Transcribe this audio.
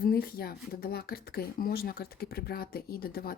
В них я додала картки, можна картки прибрати і додавати.